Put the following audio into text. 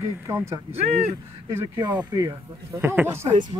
Contact, you see. He's a QRPer. But, oh, what's this?